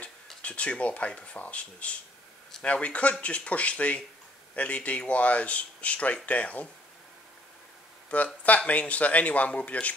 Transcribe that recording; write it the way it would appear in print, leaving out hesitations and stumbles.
to two more paper fasteners. Now we could just push the LED wires straight down, but that means that anyone will just